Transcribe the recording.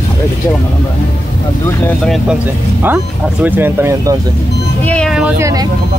A ver, qué van hablando. A subirse bien también entonces. ¿Ah? A subirse bien también entonces. Yo ya me emocioné.